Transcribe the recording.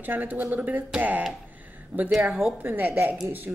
Trying to do a little bit of that. But they're hoping that that gets you.